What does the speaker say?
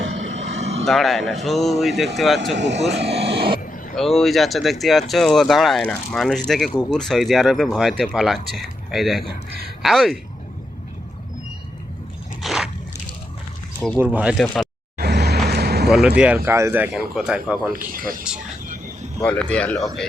দাঁড়ায় না। ওই দেখতে পাচ্ছ কুকুর, ওই যাচ্ছে দেখতে পাচ্ছ, ও দাঁড়ায় না। মানুষ দেখে কুকুর সৌদি আরবে ভয়তে পালাচ্ছে। এই দেখেন, ওই কুকুর ভয়তে পালা। বলদিয়ার কাজ দেখেন কোথায় কখন কি করছে বলদিয়ার লোক।